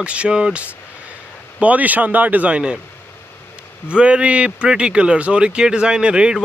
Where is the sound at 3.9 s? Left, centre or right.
Centre.